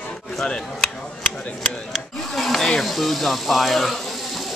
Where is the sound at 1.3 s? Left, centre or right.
Left.